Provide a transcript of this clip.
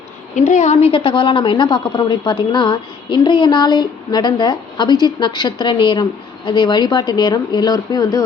இன்றைய ஆன்மீக தகவலாக நம்ம என்ன பார்க்க போகிறோம் அப்படின்னு பார்த்தீங்கன்னா, இன்றைய நாளில் நடந்த அபிஜித் நட்சத்திர நேரம், அது வழிபாட்டு நேரம் எல்லோருக்குமே வந்து.